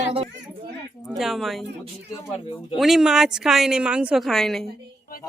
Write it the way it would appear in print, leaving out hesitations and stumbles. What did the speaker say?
জামাই উনি মাছ খায়নি, মাংস খায়নি।